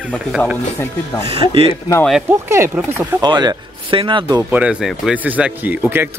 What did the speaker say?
Que os alunos sempre dão. Por quê? Não, é por quê, professor? Por quê? Olha, senador, por exemplo, esses aqui, o que é que tu